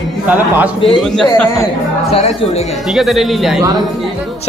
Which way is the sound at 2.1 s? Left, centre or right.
Left.